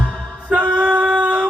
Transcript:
สา